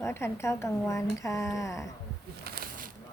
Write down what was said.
ก็ทานข้าวกลางวันค่ะ